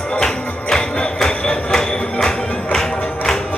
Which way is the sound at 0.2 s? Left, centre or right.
Centre.